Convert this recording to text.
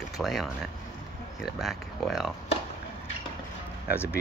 A play on it. Get it back well. That was a beautiful.